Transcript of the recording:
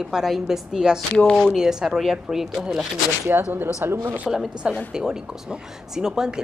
Para investigación y desarrollar proyectos de las universidades donde los alumnos no solamente salgan teóricos, ¿no?, sino puedan tener.